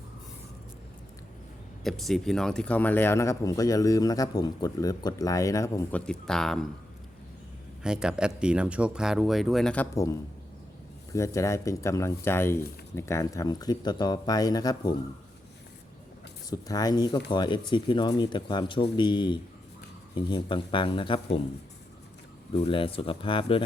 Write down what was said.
FC พี่น้องที่เข้ามาแล้วนะครับผมก็อย่าลืมนะครับผมกด love กดไลค์นะครับผมกดติดตาม ให้กับแอดตีนำโชคพารวยด้วยนะครับผม เพื่อจะได้เป็นกำลังใจในการทำคลิปต่อๆไปนะครับผม สุดท้ายนี้ก็ขอ FC พี่น้องมีแต่ความโชคดีเฮงๆปังๆนะครับผม ดูแลสุขภาพด้วยนะ